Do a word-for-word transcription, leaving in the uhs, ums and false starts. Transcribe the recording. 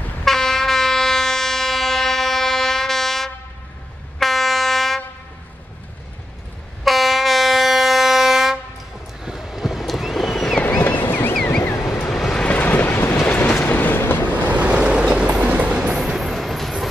(no speech)